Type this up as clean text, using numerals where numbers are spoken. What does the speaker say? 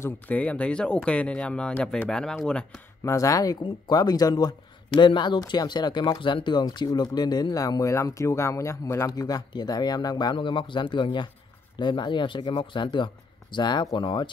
Dùng thực tế em thấy rất ok nên em nhập về bán cho bác luôn này. Mà giá thì cũng quá bình dân luôn. Lên mã giúp cho em sẽ là cái móc dán tường chịu lực lên đến là 15 kg nhá, 15 kg. Thì hiện tại em đang bán một cái móc dán tường nha. Lên mã giúp em sẽ là cái móc dán tường. Giá của nó.